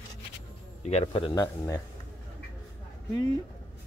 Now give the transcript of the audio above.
You got to put a nut in there.